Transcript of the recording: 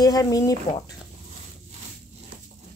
ये है mini pot.